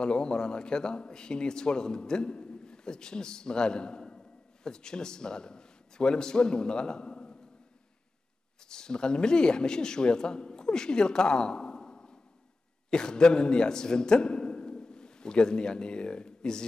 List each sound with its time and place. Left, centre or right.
0.0 s a man's voice: left
8.6 s a man's voice: centre